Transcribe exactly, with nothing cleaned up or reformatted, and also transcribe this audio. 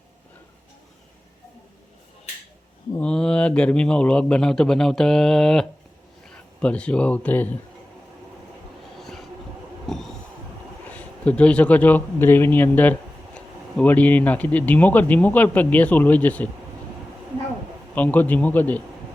આ ગરમીમાં વ્લોગ બનાવતા બનાવતા પરસેવા ઉતરે છે. તો જોઈ શકો છો, ગ્રેવીની અંદર વડી નાખી દે. ધીમો કર, ધીમો કર, ગેસ ઓલવાઈ જશે. પંખો ધીમો કર દે.